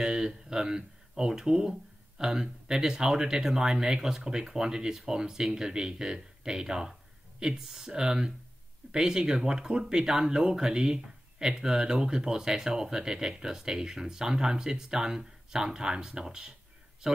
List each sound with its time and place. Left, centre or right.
0.0 s speech: centre